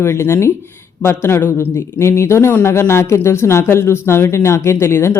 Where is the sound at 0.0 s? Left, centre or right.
Left.